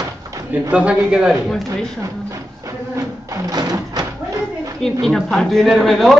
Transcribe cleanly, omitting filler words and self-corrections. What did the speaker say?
Entonces aquí quedaría. In a Tú tienes el B2.